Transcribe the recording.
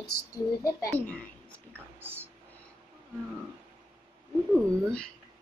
Let's do the back. Nice because ooh.